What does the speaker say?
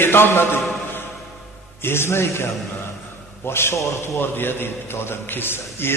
Ketolmadik. Ezma ekanman. Boshni og'ritib yubordi ya deydi bitta odam kelsa.